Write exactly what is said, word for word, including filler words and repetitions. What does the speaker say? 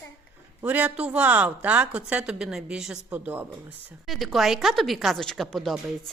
Врятував, так? Оце тобі найбільше сподобалося. Видику, а яка тобі казочка подобається?